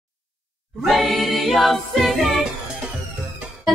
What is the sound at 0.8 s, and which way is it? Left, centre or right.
Music, centre.